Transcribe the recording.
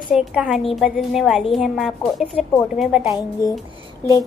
से कहानी बदलने वाली है, हम आपको इस रिपोर्ट में बताएंगे।